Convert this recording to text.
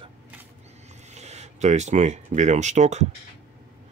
То есть мы берем шток.